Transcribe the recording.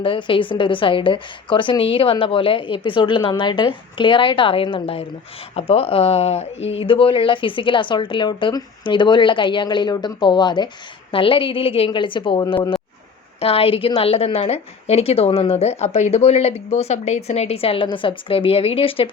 ഫേസിന്റെ ഒരു സൈഡ് കുറച്ച് നീര് വന്ന പോലെ എപ്പിസോഡിൽ നന്നായിട്ട് ക്ലിയറായിട്ട് അറിയുന്നുണ്ടായിരുന്നു. അപ്പോൾ ഇതുപോലുള്ള ഫിസിക്കൽ അസോൾട്ടിലോട്ടും ഇതുപോലുള്ള കയ്യാങ്കളിയിലോട്ടും പോവാതെ നല്ല രീതിയിൽ ഗെയിം കളിച്ച് പോകുന്ന ആയിരിക്കും നല്ലതെന്നാണ് എനിക്ക് തോന്നുന്നത്. അപ്പോൾ ഇതുപോലുള്ള ബിഗ് ബോസ് അപ്ഡേറ്റ്സിനായിട്ട് ഈ ചാനലൊന്ന് സബ്സ്ക്രൈബ് ചെയ്യുക. വീഡിയോ.